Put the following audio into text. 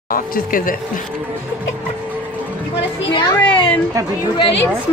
Just because it. You want to see now? Cameron, are you ready?